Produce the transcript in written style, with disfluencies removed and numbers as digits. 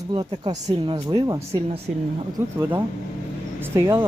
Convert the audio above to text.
Була така сильна злива, сильна-сильна. Отут вода стояла.